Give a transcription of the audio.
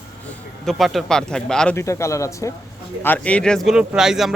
দোপাট্টার পার থাকবে। আরও দুইটা কালার আছে। আর এই ড্রেসগুলোর প্রাইস আমরা